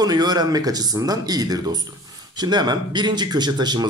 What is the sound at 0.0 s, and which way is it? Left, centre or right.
Speech, centre.